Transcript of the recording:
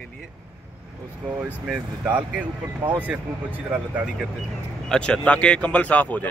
के लिए उसको इसमें डाल के ऊपर पाँव से खूब अच्छी तरह लताड़ी करते थे। अच्छा, ताकि कंबल साफ हो जाए।